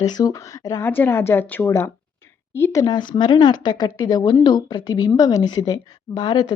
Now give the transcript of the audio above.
ಅರಸು ರಾಜರಾಜ ಚೋಳ ಈತನ ಸ್ಮರಣಾರ್ಥ ಕಟ್ಟಿದ ಒಂದು ಪ್ರತಿಬಿಂಬವೆನಿಸಿದೆ. ಭಾರತದ.